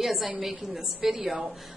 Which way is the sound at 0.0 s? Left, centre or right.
Centre.